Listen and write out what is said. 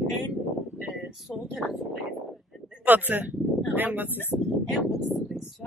En sol tarafındayız. Batı. En batısı. En batısındayız şu an.